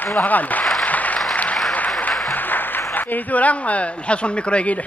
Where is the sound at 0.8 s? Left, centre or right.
Left.